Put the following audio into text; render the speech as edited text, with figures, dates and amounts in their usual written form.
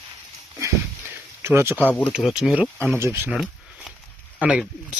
చూడొచ్చు, కాపు కూడా చూడొచ్చు మీరు. అన్న చూపిస్తున్నాడు అన్న.